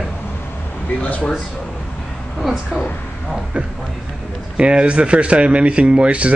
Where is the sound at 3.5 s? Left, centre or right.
Right.